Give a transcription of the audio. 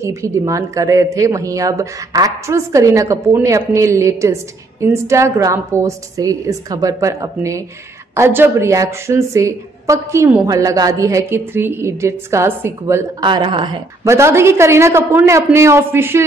की भी डिमांड कर रहे थे। वहीं अब एक्ट्रेस करीना कपूर ने अपने latest Instagram post से इस खबर पर अपने अजब रिएक्शन से पक्की मोहर लगा दी है कि 3 इडियट्स का सीक्वल आ रहा है। बता दें कि करीना कपूर ने अपने ऑफिशियल